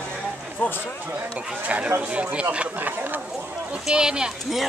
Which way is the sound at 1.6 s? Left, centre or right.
Right.